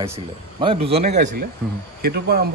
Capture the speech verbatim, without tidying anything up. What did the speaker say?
গাইছিলে, মানে দুজনে গাইছিলে, সেইটোৰ পৰা আৰম্ভ।